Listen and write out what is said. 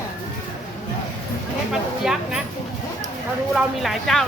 อันนี้ปลาทูยักษ์นะ ปลาทูเรามีหลายเจ้า